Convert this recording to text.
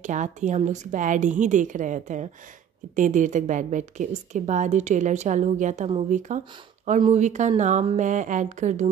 क्या थी, हम लोग सिर्फ ऐड ही देख रहे थे इतनी देर तक बैठ बैठ के। उसके बाद ये ट्रेलर चालू हो गया था मूवी का, और मूवी का नाम मैं ऐड कर दूँगी।